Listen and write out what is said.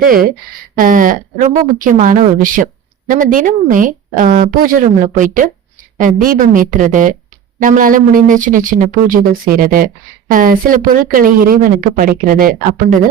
ரொம்ப முக்கியமான ஒரு விஷயம். நம்ம தினமுமே பூஜை ரூம்ல போயிட்டு தீபம் ஏத்துறது, நம்மளால முடிந்த சின்ன சின்ன பூஜைகள் செய்யறது, சில பொருட்களை இறைவனுக்கு படைக்கிறது அப்படின்றது.